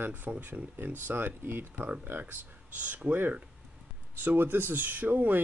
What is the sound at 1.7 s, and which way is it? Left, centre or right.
Speech, right.